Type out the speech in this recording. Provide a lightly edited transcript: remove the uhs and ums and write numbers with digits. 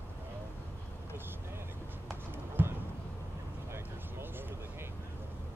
Was static 2-1 Tigers most of the game.